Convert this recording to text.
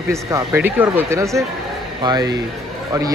Rupees का pedicure बोलते हैं ना उसे भाई। और ये।